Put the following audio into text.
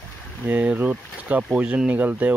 ये रूट का पॉइजन निकलते हैं।